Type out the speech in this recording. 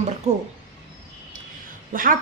Number 1 waxaa.